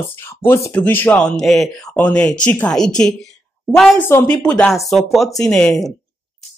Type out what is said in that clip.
Go spiritual on Chika Ike. Why some people that are supporting